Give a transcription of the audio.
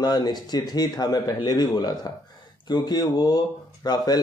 निश्चित ही था, मैं पहले भी बोला था, क्योंकि वो राफेल।